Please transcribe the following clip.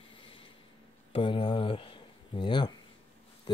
But yeah.